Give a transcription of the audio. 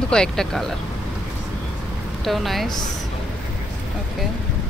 কয়েকটা কালার, এটাও নাইস। ওকে।